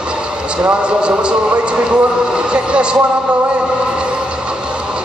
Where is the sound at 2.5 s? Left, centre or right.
Right.